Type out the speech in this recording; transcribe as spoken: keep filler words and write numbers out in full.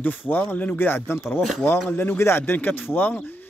Deux fois, لانو كاع عندنا trois fois, لانو كاع عندنا quatre fois.